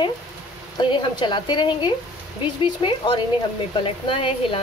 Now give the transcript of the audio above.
और इन्हें हम चलाते रहेंगे बीच बीच में और इन्हें हमें पलटना है, हिलाना।